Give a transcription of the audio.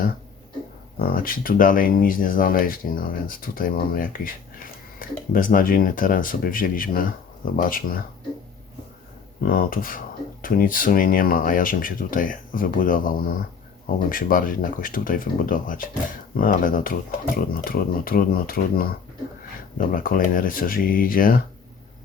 A ci tu dalej nic nie znaleźli, no więc tutaj mamy jakiś beznadziejny teren sobie wzięliśmy. Zobaczmy. No tu nic w sumie nie ma, a ja żem się tutaj wybudował, no. Mogłem się bardziej jakoś tutaj wybudować. No ale no trudno, trudno, trudno, trudno, trudno. Dobra, kolejny rycerz idzie.